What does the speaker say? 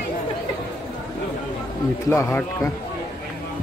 मिथिला हाट का।